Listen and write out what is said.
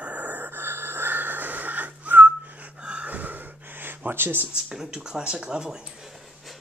Watch this, it's gonna do classic leveling.